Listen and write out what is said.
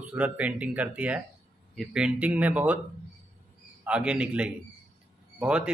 खूबसूरत पेंटिंग करती है। ये पेंटिंग में बहुत आगे निकलेगी। बहुत ही।